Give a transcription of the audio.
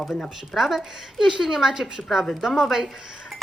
Na przyprawę. Jeśli nie macie przyprawy domowej,